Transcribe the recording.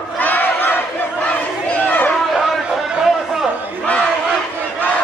Freiheit für Gaza!